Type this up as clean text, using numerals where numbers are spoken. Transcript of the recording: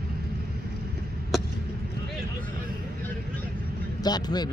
That may be.